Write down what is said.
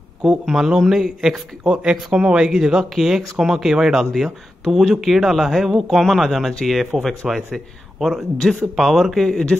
को मान लो हमने x और x comma Y की जगह kx comma ky डाल दिया, तो वो जो k डाला है वो कॉमन आ जाना चाहिए F of x Y से, और जिस